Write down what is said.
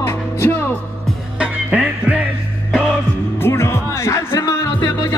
Yo. En 3, 2, 1, salsa. Hermano, te voy a